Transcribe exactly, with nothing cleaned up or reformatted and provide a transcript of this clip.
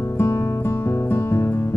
(no speech)